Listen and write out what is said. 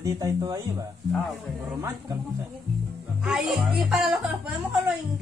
Y todo ahí, va. Ah, ok. Romántica, muchacha. Ay, y para los que nos podemos solo.